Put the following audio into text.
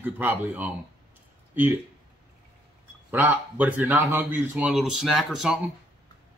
You could probably eat it. But if you're not hungry, you just want a little snack or something.